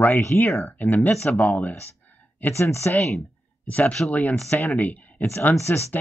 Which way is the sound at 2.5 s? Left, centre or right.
Left.